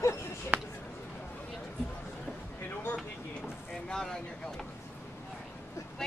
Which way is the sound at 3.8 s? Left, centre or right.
Centre.